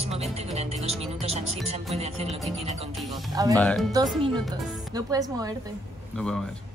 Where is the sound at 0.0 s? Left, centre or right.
Centre.